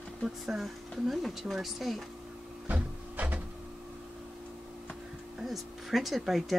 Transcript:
Looks familiar to our state. That is printed by